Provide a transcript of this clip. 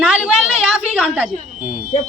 4,050గా ఉంటుంది.